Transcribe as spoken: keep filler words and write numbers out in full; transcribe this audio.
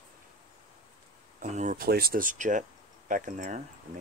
I'm going to replace this jet back in there.